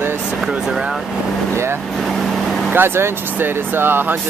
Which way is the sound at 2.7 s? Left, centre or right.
Right.